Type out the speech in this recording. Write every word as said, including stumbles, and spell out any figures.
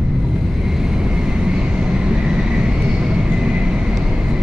(no speech)